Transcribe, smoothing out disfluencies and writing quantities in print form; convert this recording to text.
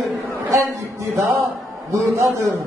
El iktida nurdadır.